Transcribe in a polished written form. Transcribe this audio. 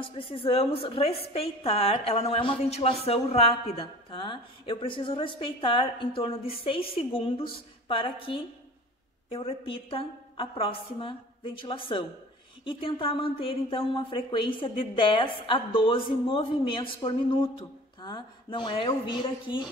Nós precisamos respeitar, ela não é uma ventilação rápida, tá? Eu preciso respeitar em torno de 6 segundos para que eu repita a próxima ventilação. E tentar manter, então, uma frequência de 10 a 12 movimentos por minuto, tá? Não é eu vir aqui.